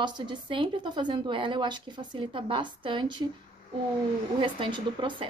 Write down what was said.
Gosto de sempre estar fazendo ela, eu acho que facilita bastante o restante do processo.